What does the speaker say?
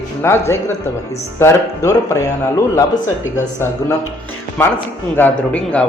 లేకుండా జాగ్రత్త వహిస్తారు. దూర ప్రయాణాలు లాభసాటిగా సాగున. మానసికంగా దృఢంగా.